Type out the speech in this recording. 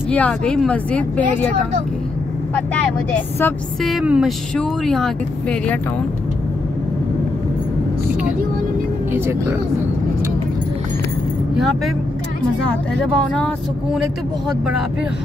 ये आ गई मस्जिद बहरिया टाउन की। पता है मुझे सबसे मशहूर यहाँ की बहरिया टाउन। ठीक है, ये चेक करो, यहाँ पे मज़ा आता है जब आओ ना, सुकून एक तो बहुत बड़ा, फिर।